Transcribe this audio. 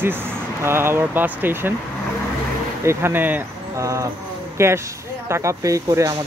This our bus station. এখানে cash টাকা pay করে আমাদের।